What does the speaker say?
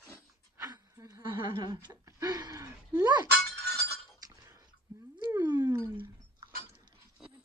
Look.